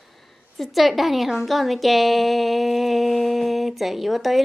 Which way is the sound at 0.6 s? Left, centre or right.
Centre.